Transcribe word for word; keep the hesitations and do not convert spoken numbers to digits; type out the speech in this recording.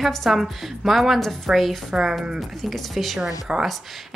Have some, my ones are free from, I think it's Fisher and Price.